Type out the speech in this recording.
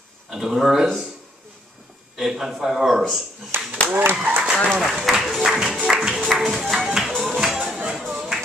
And the winner is 8.5 hours.